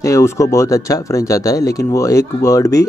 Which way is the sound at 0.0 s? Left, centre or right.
Centre.